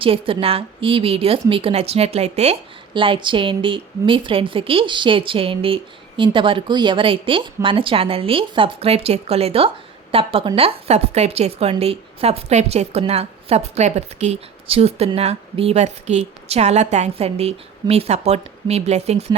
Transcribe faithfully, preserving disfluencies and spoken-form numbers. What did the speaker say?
చేస్తున్న ఈ వీడియోస్ మీకు నచ్చినట్లయితే లైక్ చేయండి, మీ ఫ్రెండ్స్కి షేర్ చేయండి. ఇంతవరకు ఎవరైతే మన ఛానల్ని సబ్స్క్రైబ్ చేసుకోలేదో తప్పకుండా సబ్స్క్రైబ్ చేసుకోండి. సబ్స్క్రైబ్ చేసుకున్న సబ్స్క్రైబర్స్కి, చూస్తున్న వ్యూవర్స్కి చాలా thanks అండి. మీ సపోర్ట్, మీ బ్లెస్సింగ్స్.